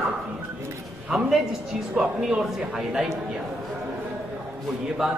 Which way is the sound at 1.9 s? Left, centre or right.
Centre.